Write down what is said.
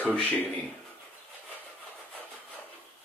Kooshigini.